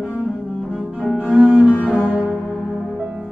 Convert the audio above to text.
(no speech)